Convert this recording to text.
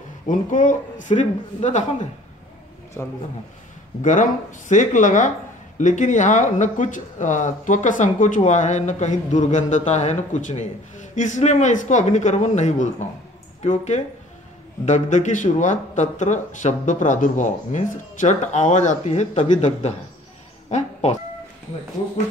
उनको सिर्फ दाखव दे चालू। गरम सेक लगा, लेकिन यहाँ न कुछ त्वक संकोच हुआ है, न कहीं दुर्गंधता है, न कुछ नहीं है। इसलिए मैं इसको अग्निकर्म नहीं बोलता हूँ, क्योंकि दग्ध की शुरुआत तत्र शब्द प्रादुर्भाव मीन्स चट आवाज आती है तभी दग्ध है। कुछ।